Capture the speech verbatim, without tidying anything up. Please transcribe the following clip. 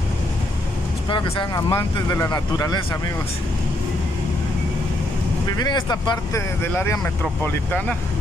Espero que sean amantes de la naturaleza, amigos. Vivir en esta parte del área metropolitana.